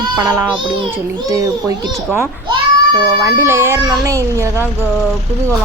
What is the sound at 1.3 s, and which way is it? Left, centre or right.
Speech, right.